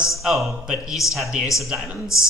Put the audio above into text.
Oh, but East had the ace of diamonds.